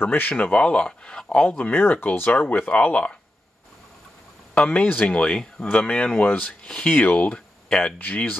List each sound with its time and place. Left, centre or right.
0.0 s speech: left; by 1.7 s centre
1.7 s speech: left
4.6 s speech: left